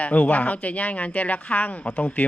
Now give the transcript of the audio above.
ว่า ถ้าเฮาจะย้ายงานแต่ละครั้ง เฮาต้องเตรียม